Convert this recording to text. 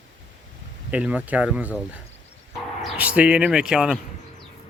Elma karımız oldu. İşte yeni mekanım.